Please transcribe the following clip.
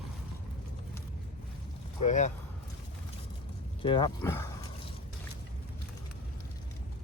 เจอฮะ เจอครับ